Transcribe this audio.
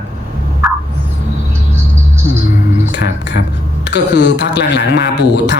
อืมครับครับก็คือพักหลังๆมาปู่ท